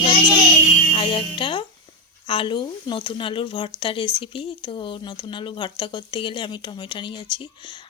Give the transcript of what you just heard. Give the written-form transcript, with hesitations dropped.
আজ একটা নতুন আলুর ভর্তা রেসিপি। তো নতুন আলু ভর্তা করতে গেলে আমি টমেটো নিয়েছি।